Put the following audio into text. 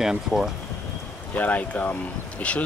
Stand for? Yeah, like it shows.